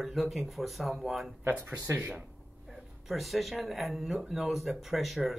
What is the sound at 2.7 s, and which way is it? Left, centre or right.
Speech, centre.